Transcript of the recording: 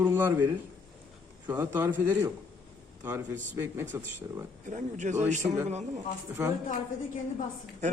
Kurumlar verir. Şu anda tarifeleri yok. Tarifesiz bir ekmek satışları var. Herhangi bir ceza işlemi uygulandı mı? Efendim? Tarifede kendi bastı.